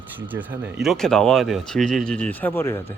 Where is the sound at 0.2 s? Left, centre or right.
Centre.